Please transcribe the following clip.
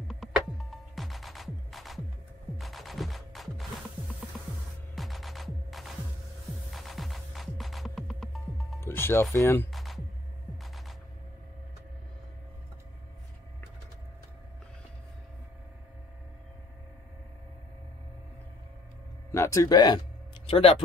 Put a shelf in. Not too bad. Turned out